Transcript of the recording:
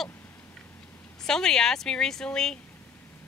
Somebody asked me recently,